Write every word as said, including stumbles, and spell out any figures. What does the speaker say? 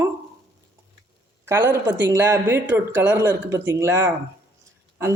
Colour பார்த்தீங்களா? Beetroot கலரில் இருக்குது பார்த்தீங்களா? அந்த.